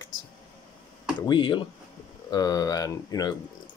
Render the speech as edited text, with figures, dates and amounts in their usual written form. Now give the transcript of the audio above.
The wheel, and you know,